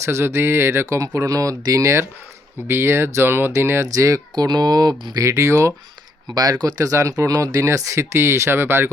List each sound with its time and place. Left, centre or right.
0.0 s speech: right
3.8 s speech: right
4.4 s speech: right
5.2 s speech: right
6.3 s speech: right